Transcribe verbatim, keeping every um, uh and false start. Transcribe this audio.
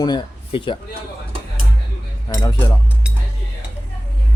နဲ့ဖိတ်ချက်အဲနောက်တစ်ချက်တော့။